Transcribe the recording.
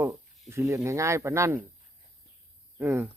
สิเล่นให้ง่ายปานนั้น เออ